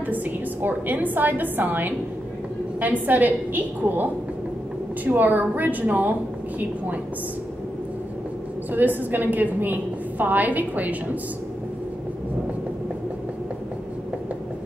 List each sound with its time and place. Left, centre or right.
0.0 s a woman's voice: right
8.7 s a woman's voice: right